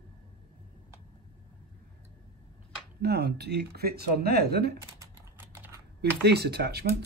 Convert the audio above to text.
No, it fits on there, doesn't it? With this attachment.